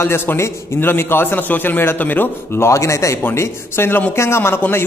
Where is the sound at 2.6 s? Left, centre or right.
Left.